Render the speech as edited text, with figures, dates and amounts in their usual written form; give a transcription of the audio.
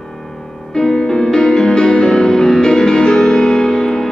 (no speech)